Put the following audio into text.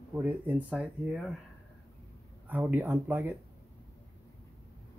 Put it inside here. I already unplug it.